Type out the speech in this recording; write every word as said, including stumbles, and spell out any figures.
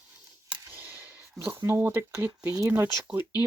Блокнотик, клітиночку і.